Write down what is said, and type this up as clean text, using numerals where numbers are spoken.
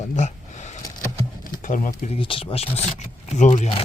Da bir parmak bile geçirip açması zor yani.